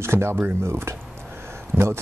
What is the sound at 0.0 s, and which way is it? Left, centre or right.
Speech, right.